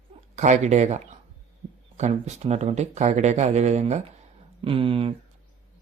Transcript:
కాకిడేగ కనిపిస్తున్నటువంటి కాకిడేగ, అదేవిధంగా.